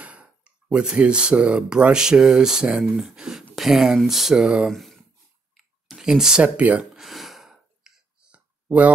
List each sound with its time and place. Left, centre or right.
0.0 s speech: centre
4.6 s speech: centre
5.9 s speech: centre
6.4 s speech: right
7.0 s sigh: centre; by 8.9 s right